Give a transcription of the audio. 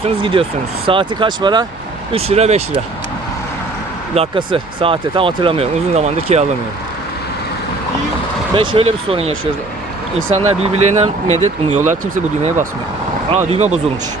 Gidiyorsunuz. Saati kaç para? 3 lira, 5 lira. Dakikası, saati tam hatırlamıyorum. Uzun zamandır kiralamıyorum. Ve şöyle bir sorun yaşıyoruz. İnsanlar birbirlerinden medet umuyorlar. Kimse bu düğmeye basmıyor. Aa, düğme bozulmuş.